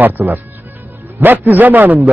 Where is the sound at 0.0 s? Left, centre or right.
Right.